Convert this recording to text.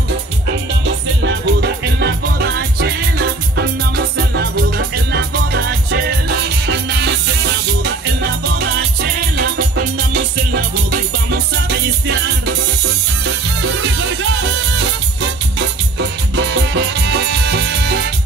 Andamos en la boda chela. Andamos en la boda chela. Andamos en la boda chela. Andamos en la boda y vamos a pistear. ¡Rico, rico!